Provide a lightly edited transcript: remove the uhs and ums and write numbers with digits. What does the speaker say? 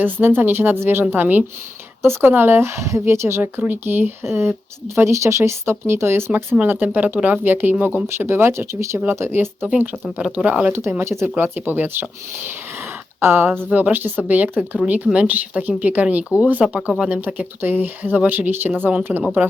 Znęcanie się nad zwierzętami. Doskonale wiecie, że króliki 26 stopni to jest maksymalna temperatura, w jakiej mogą przebywać. Oczywiście w lato jest to większa temperatura, ale tutaj macie cyrkulację powietrza. A wyobraźcie sobie, jak ten królik męczy się w takim piekarniku, zapakowanym tak jak tutaj zobaczyliście na załączonym obrazku.